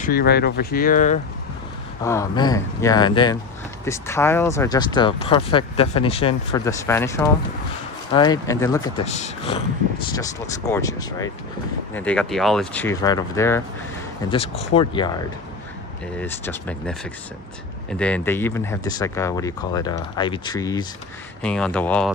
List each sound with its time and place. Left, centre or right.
0.0 s speech: left
2.0 s speech: centre